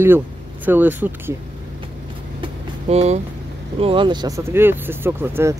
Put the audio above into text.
Лил целые сутки. Ну ладно, сейчас отгреются стекла-то.